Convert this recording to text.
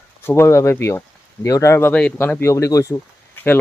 চবৰে বাবে প্ৰিয়। দেউতাৰ বাবে এইটো কাৰণে প্ৰিয় বুলি কৈছোঁ। সেই।